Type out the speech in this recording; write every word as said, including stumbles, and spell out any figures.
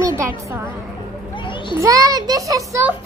Me that's all. Zara, this is so.